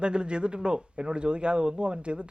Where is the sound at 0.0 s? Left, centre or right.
Right.